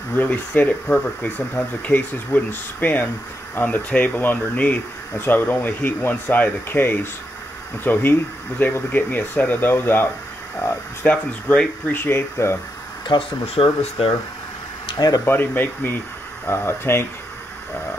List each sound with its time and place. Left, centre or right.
0.1 s speech: left
11.2 s speech: centre
11.9 s speech: left
13.6 s speech: left
14.9 s speech: left
15.2 s speech: left